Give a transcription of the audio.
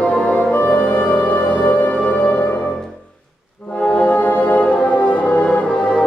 (no speech)